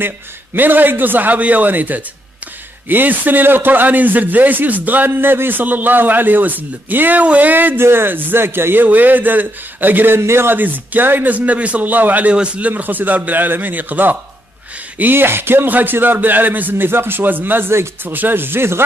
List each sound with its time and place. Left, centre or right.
0.6 s a man's voice: right